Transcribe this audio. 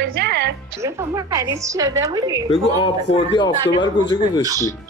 تو مریض شده بودی. بگو آب خوردی، آفتابه رو کجا گذاشتی؟